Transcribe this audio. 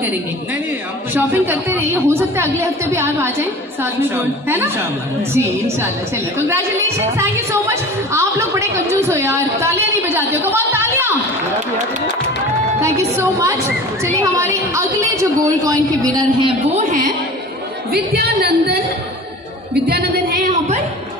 करेंगे। नहीं, हम शॉपिंग करते रहिए, हो सकता है अगले हफ्ते भी आप आ जाएं साथ में गोल्ड, है ना? जी इंशाल्लाह। चलिए, congratulation, thank you so much. आप लोग बड़े कंजूस हो यार, तालियां नहीं बजाते हो, कम ऑन तालियां। Thank you so much. चलिए, हमारे अगले जो गोल्ड कॉइन के विनर हैं वो हैं विद्यानंदन। विद्यानंदन है यहाँ पर?